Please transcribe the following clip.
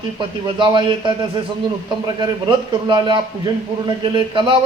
पती बजावा येत आहेत असे समजून उत्तम प्रकारे व्रत करू लागल्या. पूजन पूर्ण केले. कला.